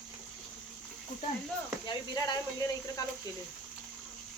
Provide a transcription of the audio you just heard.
कुठं? यावेळी बिराड आहे म्हणले ना, इकडे कालोख केले.